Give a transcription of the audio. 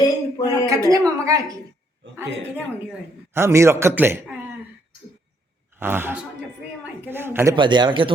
ఒక్కతనే మా అమ్మగారికి, ఆయన ఇక్కడే ఉండేవాడు. మీరు ఒక్కట్లే? అందుకోసం చెప్పి మా ఇక్కడే. అంటే 10 ఏళ్ల క్రితం.